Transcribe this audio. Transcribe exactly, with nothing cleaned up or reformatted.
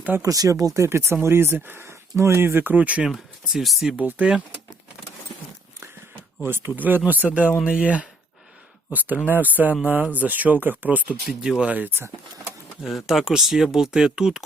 Також є болти під саморізи. Ну і викручуємо ці всі болти. Ось тут видно, де вони є. Остальне все на защолках просто піддівається. Е, Також є болти тут.